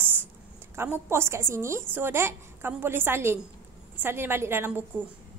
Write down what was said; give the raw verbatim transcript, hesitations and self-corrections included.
Kamu pause kat sini so that kamu boleh salin. Salin balik dalam buku.